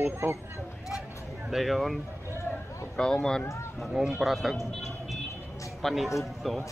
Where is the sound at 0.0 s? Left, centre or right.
Right.